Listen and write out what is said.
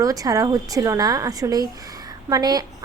ছাড়া হচ্ছিল না আসলেই, মানে।